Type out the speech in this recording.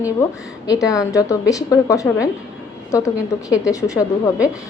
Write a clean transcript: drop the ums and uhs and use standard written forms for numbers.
নিব। এটা যত বেশি করে কষাবেন তত কিন্তু খেতে সুস্বাদু হবে।